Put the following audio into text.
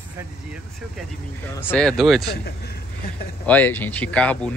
Precisando de dinheiro, não sei o que é de mim, então. Você é doido, filho. Olha, gente, que carro bonito.